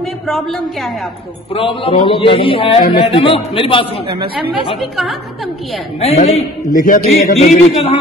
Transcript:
में प्रॉब्लम क्या है आपको? प्रॉब्लम यही है मैडम, मेरी बात सुनो। एमएसपी कहाँ खत्म किया है? नहीं, लिखा दी भी कहाँ।